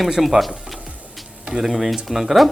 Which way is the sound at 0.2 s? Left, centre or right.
Centre.